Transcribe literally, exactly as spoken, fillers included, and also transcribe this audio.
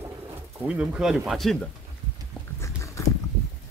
공이 너무 커가지고 받친다.